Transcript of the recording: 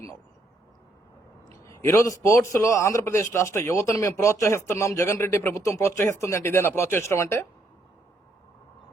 ఈరోజు స్పోర్ట్స్ లో ఆంధ్రప్రదేశ్ రాష్ట్ర యువతను మేము ప్రోత్సహిస్తున్నాం, జగన్ రెడ్డి ప్రభుత్వం ప్రోత్సహిస్తుంది అంటే ఇదేనా ప్రోత్సహించడం అంటే?